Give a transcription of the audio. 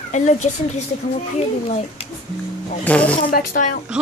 And look, just in case they come up here, be like, oh, Mortal Kombat style.